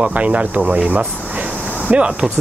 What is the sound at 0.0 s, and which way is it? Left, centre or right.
Speech, right.